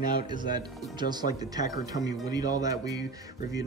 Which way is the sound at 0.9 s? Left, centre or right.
Centre.